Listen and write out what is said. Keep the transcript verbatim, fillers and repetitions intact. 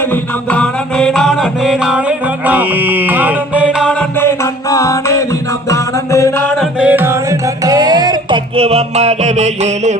தினம் தானே நானே நானே நன்னா நானே நானே நன்னானே தினம் தானே நானே நானே நன்னா. பக்குவமாகவே ஏழு.